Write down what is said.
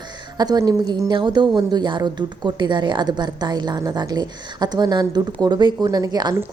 ಅಥವಾ ನಿಮಗೆ ಇನ್ಯಾವುದೋ ಒಂದು ಯಾರೋ ದುಡ್ಡು ಕೊಟ್ಟಿದ್ದಾರೆ, ಅದು ಬರ್ತಾ ಇಲ್ಲ ಅನ್ನೋದಾಗಲಿ, ಅಥವಾ ನಾನು ದುಡ್ಡು ಕೊಡಬೇಕು, ನನಗೆ ಅನುಕೂಲ.